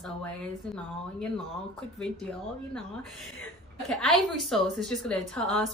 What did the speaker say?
Always, you know, quick video, you know. Okay, Ivory Source is just gonna tell us.